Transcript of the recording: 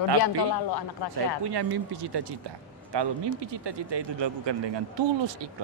Rudianto Lallo, anak rakyat. Saya punya mimpi cita-cita. Kalau mimpi cita-cita itu dilakukan dengan tulus ikhlas.